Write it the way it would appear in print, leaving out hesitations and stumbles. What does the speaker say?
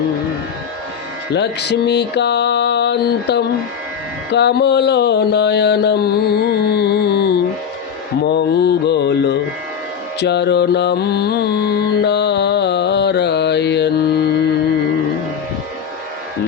লক্ষ্মীকান্তম কমলনয়নম Mangal চরণম Narayan.